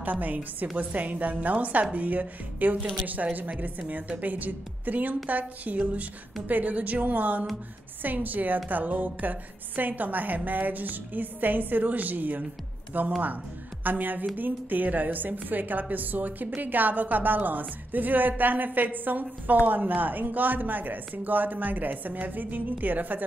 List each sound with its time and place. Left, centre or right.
0.0 s a woman's voice: right